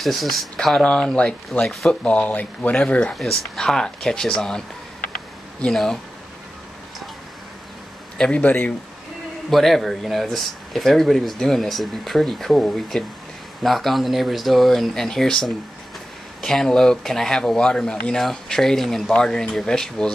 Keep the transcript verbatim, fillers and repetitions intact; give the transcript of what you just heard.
This is caught on like, like football, like whatever is hot catches on, you know. Everybody, whatever, you know, this, if everybody was doing this, it'd be pretty cool. We could knock on the neighbor's door and, and hear some cantaloupe, can I have a watermelon, you know, trading and bartering your vegetables.